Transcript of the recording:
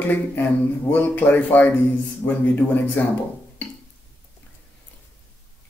And we'll clarify these when we do an example.